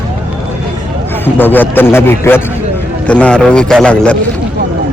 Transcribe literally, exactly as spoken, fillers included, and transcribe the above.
बघूयात, त्यांना भेटूयात. ते नारळ विकायला लागल्यात.